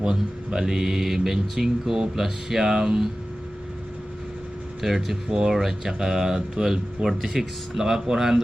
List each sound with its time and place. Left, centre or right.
0.0 s speech: centre
4.8 s speech: centre
5.3 s speech: centre
5.5 s speech: centre